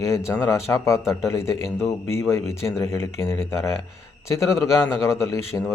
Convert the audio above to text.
ಜನರ ಶಾಪ ತಟ್ಟಲಿದೆ ಎಂದು ಬಿವೈ ವಿಜಯೇಂದ್ರ ಹೇಳಿಕೆ ನೀಡಿದ್ದಾರೆ. ಚಿತ್ರದುರ್ಗ ನಗರದಲ್ಲಿ ಶನಿವಾರ.